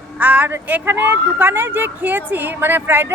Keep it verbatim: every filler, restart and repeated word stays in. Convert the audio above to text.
আর এখানে দোকানে যে খেয়েছি, মানে ফ্রাইড।